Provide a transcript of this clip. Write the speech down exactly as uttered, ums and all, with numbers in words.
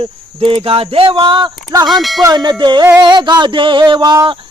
देगा देवा लहानपण देगा देवा.